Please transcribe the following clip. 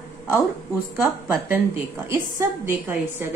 और उसका पतन देखा, ये सब देखा। इस।